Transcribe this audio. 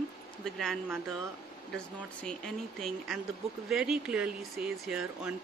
The grandmother does not say anything, and the book very clearly says here on